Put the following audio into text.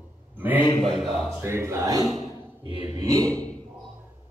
Made by the straight line AB.